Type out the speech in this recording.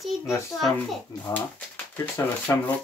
Lăsăm, da, cât să lăsăm loc.